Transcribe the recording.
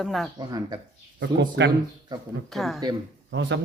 ำนัก ว่าหันกับ ประกบกัน 00ครับผม ค่ะ เต็ม ของสำ